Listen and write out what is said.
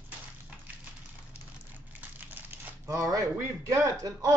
All right, we've got an